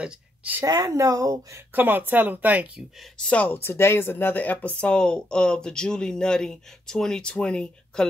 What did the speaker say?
Channel. Come on, tell them thank you. So today is another episode of the Julie Nutting 2020